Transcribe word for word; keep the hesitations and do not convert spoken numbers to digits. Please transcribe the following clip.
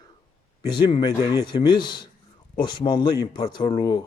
Bizim medeniyetimiz Osmanlı İmparatorluğu.